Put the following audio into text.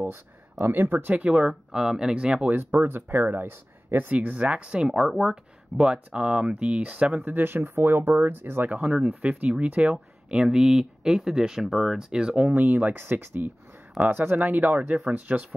In particular, an example is Birds of Paradise. It's the exact same artwork, but the 7th edition foil Birds is like 150 retail, and the 8th edition Birds is only like 60. So that's a $90 difference just